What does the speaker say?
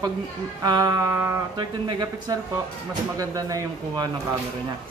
Pag 13 megapixel po, mas maganda na yung kuha ng camera niya.